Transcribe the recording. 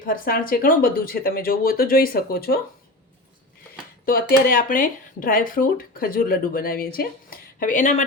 ફરસાણ છે, ઘણું બધું છે. તમે જોવું હોય તો જોઈ શકો છો. તો અત્યારે આપણે ડ્રાયફ્રૂટ ખજૂર લડ્ડુ બનાવીએ છીએ. હવે એના માટે.